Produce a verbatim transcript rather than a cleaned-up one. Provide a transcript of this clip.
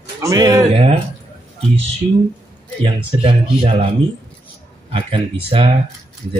Sehingga isu yang sedang didalami akan bisa menjadi.